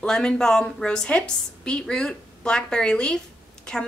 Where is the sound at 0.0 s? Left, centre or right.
Centre.